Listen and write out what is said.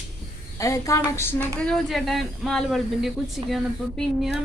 കണക്ഷനൊക്കെ ചോദിച്ചേട്ടൻ മാല ബൾബിന്റെ ഉച്ചയ്ക്ക് വന്നപ്പോ പിന്നെ.